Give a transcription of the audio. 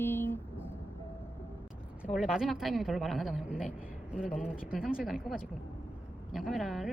제가 원래 마지막 타이밍에 별로 말 안 하잖아요. 근데 오늘은 너무 깊은 상실감이 커가지고 그냥 카메라를.